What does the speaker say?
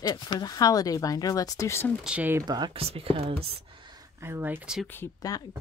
It for the holiday binder. Let's do some JBucks because I like to keep that